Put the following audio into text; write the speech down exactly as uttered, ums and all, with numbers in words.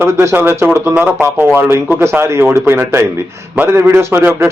విద్వేషాలు రెచ్చగొడుతున్నారో పాపం వాళ్ళు ఇంకొకసారి ఓడిపోయినట్టు అయింది. మరిన్ని వీడియోస్ మరియు అప్డేట్స్.